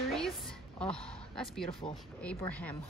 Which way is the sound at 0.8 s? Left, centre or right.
Centre.